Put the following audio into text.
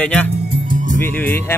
Nhá. Quý vị lưu ý em.